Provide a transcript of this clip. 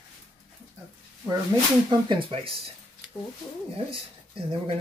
We're making pumpkin spice. Ooh. Yes, and then we're going